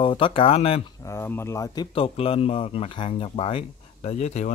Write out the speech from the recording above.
Tất cả anh em, mình lại tiếp tục lên mặt hàng Nhật 7 để giới thiệu.